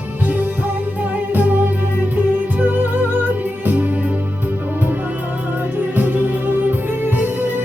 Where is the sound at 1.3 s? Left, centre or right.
Right.